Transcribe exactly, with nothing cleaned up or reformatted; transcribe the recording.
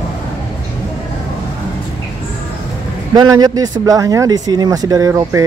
Dan lanjut di sebelahnya, di sini masih dari Rope.